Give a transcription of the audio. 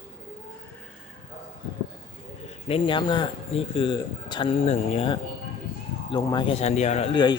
เน้นย้ำนะนี่คือชั้นหนึ่งเนี่ย ลงมาแค่ชั้นเดียวแล้วเหลืออีก